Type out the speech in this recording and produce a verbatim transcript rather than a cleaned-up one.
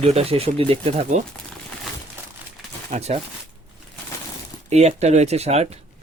ভিডিওটা শেষ অবধি দেখতে থাকো। আচ্ছা, এই একটা রয়েছে শার্ট।